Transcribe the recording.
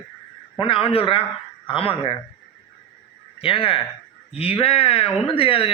உடனே அவன் சொல்கிறான், ஆமாங்க, ஏங்க இவன் ஒன்றும் தெரியாதுங்க.